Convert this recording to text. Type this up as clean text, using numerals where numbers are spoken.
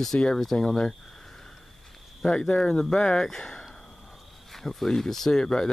You see everything on there. Back there in the back, hopefully you can see it back there.